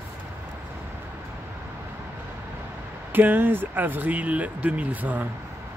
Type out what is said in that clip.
15 avril 2020.